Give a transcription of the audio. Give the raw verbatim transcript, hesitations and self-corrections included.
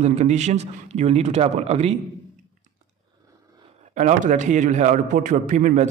And conditions. You will need to tap on agree. And after that, here you will have to put your payment method.